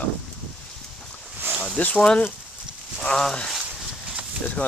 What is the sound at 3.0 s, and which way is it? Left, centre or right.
Speech, centre.